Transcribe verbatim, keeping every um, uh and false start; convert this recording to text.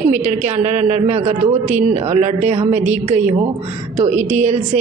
एक मीटर के अंदर अंदर में अगर दो तीन लड्डे हमें दिख गई हो तो E T L से।